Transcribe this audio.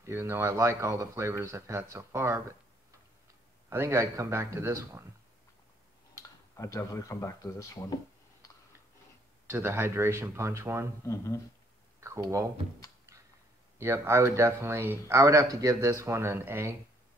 Even though I like all the flavors I've had so far, but I think I'd come back to this one. I'd definitely come back to this one. To the Hydration Punch one? Mm-hmm. Cool. Yep, I would have to give this one an A.